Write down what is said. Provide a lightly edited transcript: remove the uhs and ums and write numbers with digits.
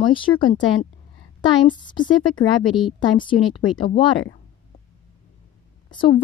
Moisture content times specific gravity times unit weight of water. So